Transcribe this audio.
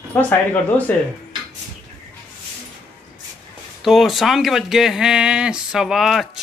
थोड़ा साइड कर दो उसे। तो शाम के बज गए हैं 6:15।